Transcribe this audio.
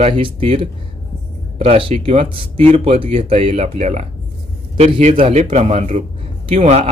ही स्थिर राशी किंवा स्थिर पद घेता येईल आपल्याला. तर हे झाले प्रमाणरूप. किंवा.